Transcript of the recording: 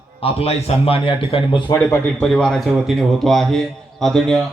आपलाही सन्मान या ठिकाणी मुसवाडे पाटील परिवाराच्या वतीने होतो आहे. आदरणीय.